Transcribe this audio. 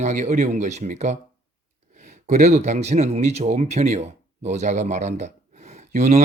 어려운 것입니까? 그래도 당신은 운이 좋은 편이요. 노자가 말한다. 유능한